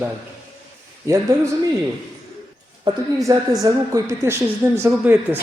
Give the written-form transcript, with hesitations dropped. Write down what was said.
Я не розумію. А тоді взяти за руку і піти щось з ним зробити.